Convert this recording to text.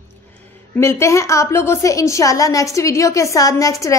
मिलते हैं आप लोगों से इंशाल्लाह नेक्स्ट वीडियो के साथ, नेक्स्ट।